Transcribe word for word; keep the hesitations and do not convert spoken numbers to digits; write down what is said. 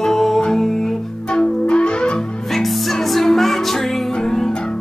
Vixens in my dream.